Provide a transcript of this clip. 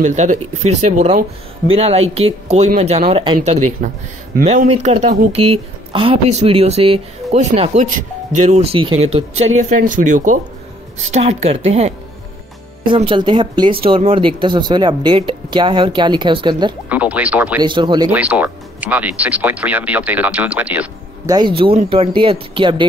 मिलता है। तो फिर से बोल रहा हूँ, बिना लाइक के कोई मत जाना और एंड तक देखना। मैं उम्मीद करता हूँ कि आप इस वीडियो से कुछ ना कुछ जरूर सीखेंगे। तो चलिए फ्रेंड्स, वीडियो को स्टार्ट करते हैं। हम चलते हैं प्ले स्टोर में और देखते हैं सबसे पहले अपडेट क्या है और क्या लिखा है उसके अंदर। Google Play Store. Play Store खोलेंगे। Play Store. Money 6.3 MB updated on June 20th. Guys, June 20 की अपडेट।